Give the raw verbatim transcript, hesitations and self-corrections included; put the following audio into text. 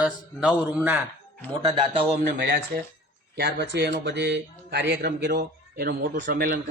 દસ નવ રૂમના મોટા દાતાઓ અમને મળ્યા છે. ત્યાર પછી એનો બધી કાર્યક્રમ કર્યો, એનું મોટું સંમેલન.